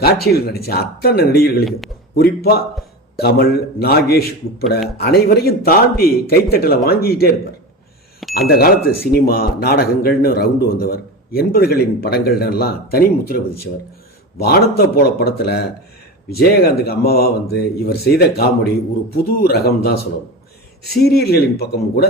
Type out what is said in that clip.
காட்சியில் நடித்த அத்தனை நடிகர்களையும், குறிப்பாக கமல், நாகேஷ் உட்பட அனைவரையும் தாண்டி கைத்தட்டலை வாங்கிக்கிட்டே இருப்பார். அந்த காலத்து சினிமா நாடகங்கள்னு ரவுண்டு வந்தவர். 80களின் படங்கள்லாம் தனி முத்திரை பதிச்சவர். வானத்தை போல படத்தில் விஜயகாந்துக்கு அம்மாவாக வந்து இவர் செய்த காமெடி ஒரு புது ரகம் தான் சொல்லணும். சீரியல்களின் பக்கமும் கூட.